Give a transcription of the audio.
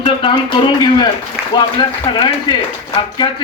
काम करून घेऊयात व आपल्या सगळ्यांचे हक्काचे.